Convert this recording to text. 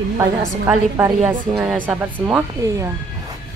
Banyak sekali variasinya ya sahabat semua. Iya.